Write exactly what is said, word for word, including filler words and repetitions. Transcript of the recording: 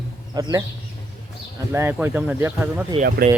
એટલે એટલે અહીંયા કોઈ તમને દેખાતું નથી આપણે.